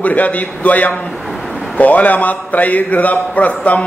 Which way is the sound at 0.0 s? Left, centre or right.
Left.